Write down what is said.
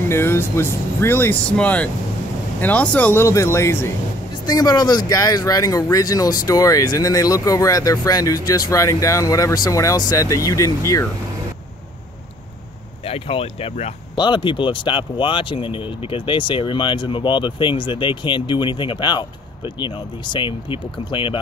News was really smart and also a little bit lazy. Just think about all those guys writing original stories and then they look over at their friend who's just writing down whatever someone else said that you didn't hear. I call it Deborah. A lot of people have stopped watching the news because they say it reminds them of all the things that they can't do anything about. But, you know, these same people complain about.